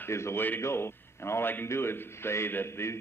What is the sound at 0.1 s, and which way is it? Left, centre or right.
A man's voice, left.